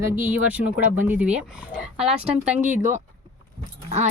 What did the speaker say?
ಹಾಗಾಗಿ ಈ ವರ್ಷವೂ ಕೂಡ ಬಂದಿದ್ವಿ. ಲಾಸ್ಟ್ ಟೈಮ್ ತಂಗಿ ಇದ್ಲು.